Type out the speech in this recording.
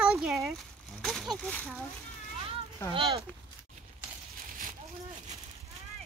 Soldier. Let's take this home.